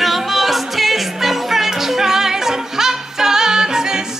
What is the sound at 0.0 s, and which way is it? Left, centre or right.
Music, centre.